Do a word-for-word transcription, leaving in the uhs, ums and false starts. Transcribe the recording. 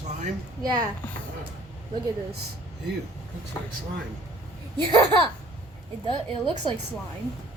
Slime? Yeah. Look at this. Ew, looks like slime. Yeah. It does. It looks like slime.